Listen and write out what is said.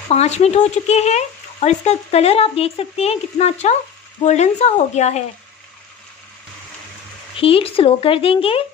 5 minute हो चुके हैं और इसका कलर आप देख सकते हैं कितना अच्छा गोल्डन सा हो गया है। हीट स्लो कर देंगे।